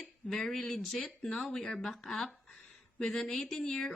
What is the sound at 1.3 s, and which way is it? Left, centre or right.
Speech, centre.